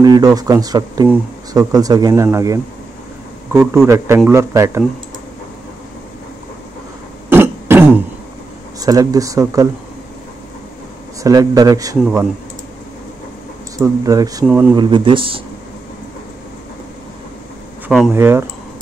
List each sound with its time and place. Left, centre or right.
0.0 s speech: centre
7.2 s throat clearing: centre
8.8 s speech: centre
11.2 s speech: centre
13.7 s speech: centre
14.8 s speech: centre
17.8 s speech: centre